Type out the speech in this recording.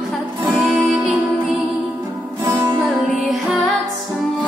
Hati ini melihat semua.